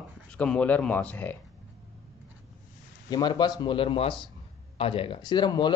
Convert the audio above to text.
उसका molar mass है, ये हमारे पास मोलर मास आ जाएगा। इसी तरह मोलर।